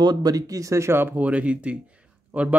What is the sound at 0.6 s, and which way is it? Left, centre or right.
Speech, right.